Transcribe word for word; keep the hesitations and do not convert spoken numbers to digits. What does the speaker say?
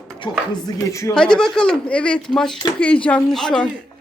Çok hızlı geçiyor Hadi maç. bakalım. Evet, maç çok heyecanlı şu an. Hadi.